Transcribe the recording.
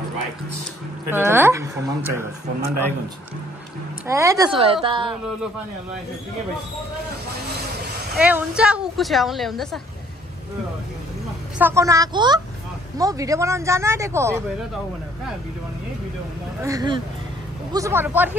Right. फोनमा पनि चाहिएको, फोनमा पनि डाइरेक्ट हुन्छ। ए त्यसो भए त। ल ल, पानी हाल्नु आइसक्यो, ठिकै भइसक्यो। ए हुन्छ, उकुस आउनुले हुँदैछ। सकाउन आएको म भिडियो बनाउनु जान आँटेको। त्यही भएर त आऊ भनेको, कहाँ भिडियो बनाउने, यही भिडियो हुँदा। कुसुमहरू पर्खी।